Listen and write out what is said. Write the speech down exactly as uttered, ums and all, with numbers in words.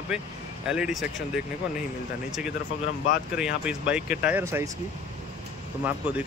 पे L E D section देखने को नहीं मिलता। नीचे की तरफ अगर हम बात करें यहाँ पे इस बाइक के टायर साइज़ की, तो मैं आपको दिखा।